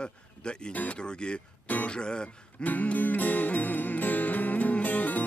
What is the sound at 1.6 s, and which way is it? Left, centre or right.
Speech, left.